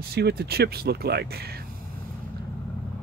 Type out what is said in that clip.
See what the chips look like.